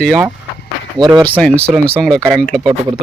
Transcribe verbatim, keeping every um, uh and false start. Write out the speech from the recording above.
ஒரு வருஷம் இன்சூரன்ஸும் உங்களுக்கு கரண்ட்டில் போட்டு கொடுத்துருவோம்.